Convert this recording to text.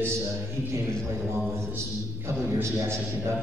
He came and played along with us. In a couple of years, he actually conducted.